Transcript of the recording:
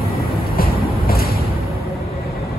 (no speech)